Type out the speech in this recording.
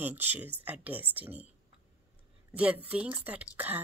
Can't choose a destiny. There are things that come.